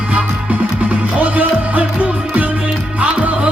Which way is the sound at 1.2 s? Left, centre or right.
Right.